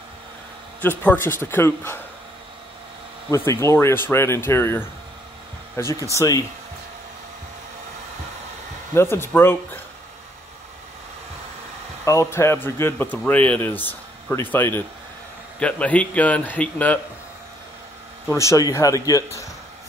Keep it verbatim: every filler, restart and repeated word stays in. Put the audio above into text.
Just purchased a coupe with the glorious red interior. As you can see, nothing's broke. All tabs are good, but the red is pretty faded. Got my heat gun heating up. I'm gonna show you how to get